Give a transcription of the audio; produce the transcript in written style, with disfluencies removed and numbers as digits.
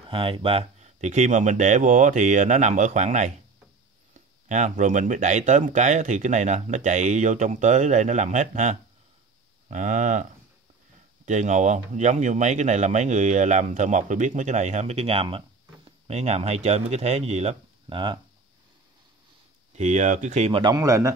2, 3. Thì khi mà mình để vô thì nó nằm ở khoảng này ha. Rồi mình mới đẩy tới một cái thì cái này nè nó chạy vô trong tới đây nó làm hết ha. Đó. Chơi ngầu không? Giống như mấy cái này là mấy người làm thợ mộc thì biết mấy cái này ha, mấy cái ngàm á, mấy ngàm hay chơi mấy cái thế gì lắm. Đó. Thì cái khi mà đóng lên á.